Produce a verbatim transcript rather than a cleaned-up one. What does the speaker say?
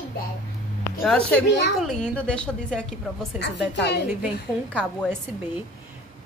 Eu achei muito lindo, deixa eu dizer aqui pra vocês o detalhe. Ele vem com um cabo U S B.